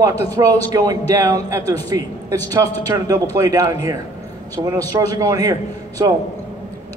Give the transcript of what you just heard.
Want the throws going down at their feet. It's tough to turn a double play down in here. So when those throws are going here, so.